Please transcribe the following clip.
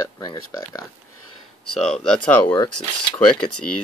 Ringer's back on. So that's how it works. It's quick, it's easy.